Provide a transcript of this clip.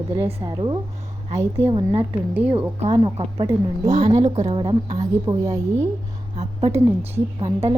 వదిలేశారు. అయితే ఉన్నట్టుండి ఒకానొకప్పటి నుండి వానలు కురవడం ఆగిపోయాయి. అప్పటి నుంచి పంటలు.